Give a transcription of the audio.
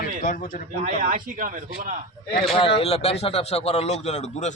10 বছরের ফুল কাগজ। 80 গ্রামের হবে না। এ ভাই, এলা ব্যবসা ট্যাবসা করার লোকজন একটু দূরে।